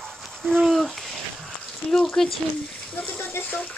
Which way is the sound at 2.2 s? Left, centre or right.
Centre.